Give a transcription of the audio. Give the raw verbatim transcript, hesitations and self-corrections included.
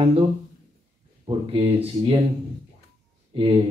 Porque si bien eh,